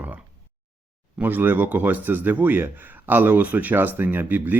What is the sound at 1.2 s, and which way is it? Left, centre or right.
Speech, right.